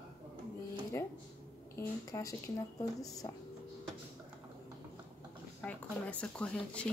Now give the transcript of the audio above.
Vira e encaixa aqui na posição. Aí começa a correntinha.